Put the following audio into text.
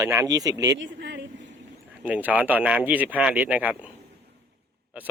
น้ำ20 ลิตร 25 ลิตร 1 ช้อนต่อน้ำ25 ลิตรนะครับ